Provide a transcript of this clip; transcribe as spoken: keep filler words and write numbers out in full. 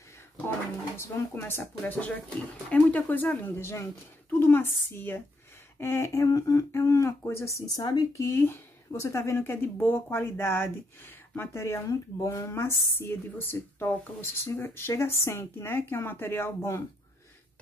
Ó, meninas, vamos começar por essas aqui. É muita coisa linda, gente. Tudo macia. É, é, um, é uma coisa assim, sabe? Que você tá vendo que é de boa qualidade. Material muito bom, macia, de você toca, você chega, chega sente, né? Que é um material bom.